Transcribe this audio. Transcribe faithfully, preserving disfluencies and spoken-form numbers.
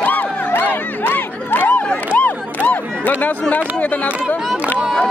ल नाच्नु नाच्नु यता नाच्नु त।